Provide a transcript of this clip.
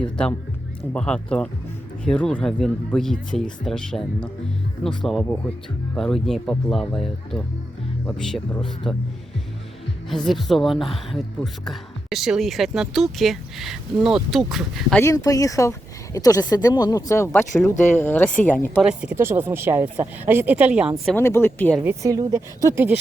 Там багато хірурга, він боїться їх страшенно. Ну, слава Богу, хоч пару днів поплаває, то взагалі просто зіпсована відпустка. Рішили їхати на туки, но тук один поїхав, і теж сидимо, ну це бачу люди росіяни, по-російськи теж возмущаються. Значить, італійці, вони були перві, ці люди. Тут підійшли.